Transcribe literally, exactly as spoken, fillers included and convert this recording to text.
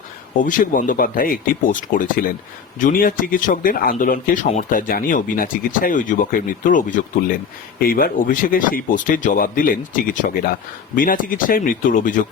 অভিষেক বন্দ্যোপাধ্যায় একটি পোস্ট করেছিলেন। জুনিয়র চিকিৎসকদের আন্দোলনকে সমর্থন জানিয়েও বিনা চিকিৎসায় ওই যুবকের মৃত্যুর অভিযোগ তুললেন। এইবার অভিষেকের সেই পোস্টের জবাব দিলেন চিকিৎসকেরা। বিনা চিকিৎসায় মৃত্যুর অভিযোগ।